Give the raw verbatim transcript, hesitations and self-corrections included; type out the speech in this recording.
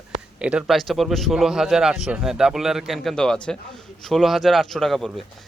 এটার প্রাইসটা পড়বে ষোলো হাজার আটশো। হ্যাঁ, ডাবল লেয়ারের can can দেওয়া আছে, ষোলো হাজার আটশো টাকা পড়বে।